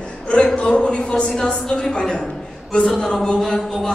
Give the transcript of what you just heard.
Rektor Universitas Negeri Padang, beserta rombongan.